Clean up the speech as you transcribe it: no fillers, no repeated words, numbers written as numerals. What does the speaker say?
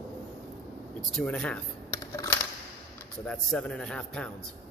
It's 2.5. So that's 7.5 pounds.